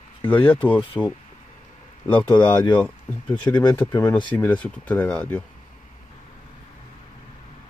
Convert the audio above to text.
Lo Yaesu sull'autoradio. Il procedimento è più o meno simile su tutte le radio.